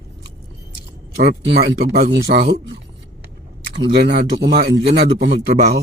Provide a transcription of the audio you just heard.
Sarap kumain pag bagong sahod. Ganado kumain, ganado pa magtrabaho.